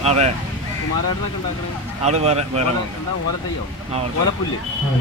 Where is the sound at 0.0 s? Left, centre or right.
Centre.